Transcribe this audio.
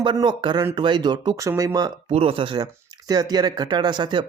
નંબરનો કરંટ વાયદો ટૂંક સમયમાં પૂરો થશે. તે અત્યારે ઘટાડા સાથે.